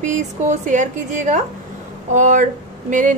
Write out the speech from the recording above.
इसको शेयर कीजिएगा और मेरे।